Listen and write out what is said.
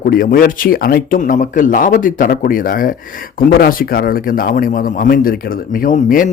கூடிய முயற்சி அனைத்தும் நமக்கு லாபத்தை தரக்கூடியதாக கும்பராசிக்காரர்களுக்கு இந்த ஆவணி மாதம் அமைந்திருக்கிறது. மிகவும்.